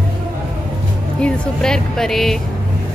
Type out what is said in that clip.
இது சூப்பராக இருக்கு பாரு.